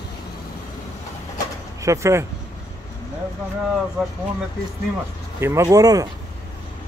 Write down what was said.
Шефе. Не знам ја за кого ме ти снимаш. Има горе, бе.